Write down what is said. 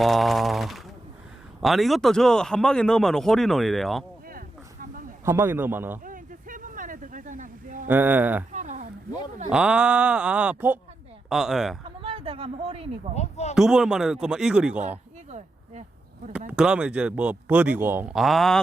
와. 아니, 이것도 저 한 방에 넣으면 홀인원이래요. 예, 한 방에. 한 방에 넣으면은. 예, 이제 세 번 만에 들어가잖아, 그죠? 예. 파라. 네 번 만에. 아, 포. 아, 예. 한 번 만에 들어가면 홀인이고. 두 번 만에 그만 이글이고. 이걸. 예. 그러면 그 다음에 이제 뭐 버디고. 아.